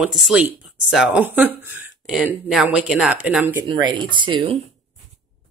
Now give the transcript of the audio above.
Went to sleep. So, and now I'm waking up and I'm getting ready to.